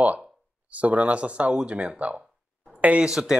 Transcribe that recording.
Sobre a nossa saúde mental. É esse o tema.